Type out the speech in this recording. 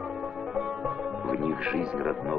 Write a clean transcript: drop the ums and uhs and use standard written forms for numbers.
В них жизнь родного.